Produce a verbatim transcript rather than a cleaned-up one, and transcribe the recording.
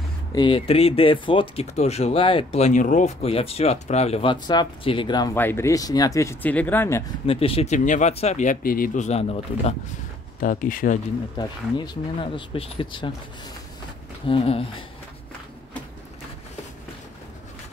И три дэ фотки, кто желает, планировку, я все отправлю в WhatsApp, Telegram, Viber. Если не отвечу в Телеграме, напишите мне в WhatsApp, я перейду заново туда. Так, еще один этаж вниз мне надо спуститься.